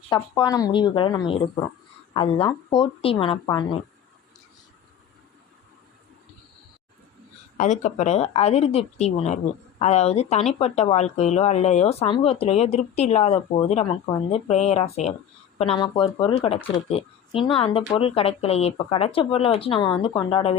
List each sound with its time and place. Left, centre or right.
0.1 s speech: centre
7.5 s speech: left